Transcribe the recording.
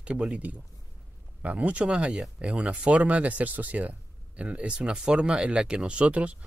Que político. Va mucho más allá. Es una forma de hacer sociedad. Es una forma en la que nosotros